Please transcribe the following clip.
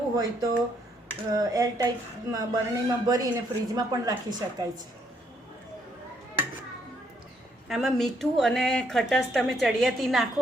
હોય તો એરટાઈટ બરણીમાં ભરીને ફ્રીજમાં પણ રાખી શકાય છે. આમાં મીઠું અને ખટાશ તમે ચડિયાતી નાખો.